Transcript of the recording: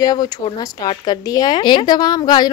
है वो छोड़ना स्टार्ट कर दिया है। एक दफ़ा हम गाजरों।